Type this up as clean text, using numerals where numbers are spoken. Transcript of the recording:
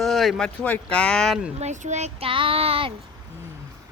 ย มาช่วยกัน มาช่วยกัน